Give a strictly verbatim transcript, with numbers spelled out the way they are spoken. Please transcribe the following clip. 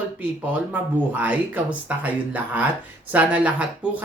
People, mabuhay! Kamusta kayong lahat? Sana lahat po.